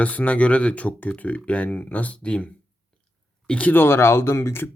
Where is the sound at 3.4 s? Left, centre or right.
Left.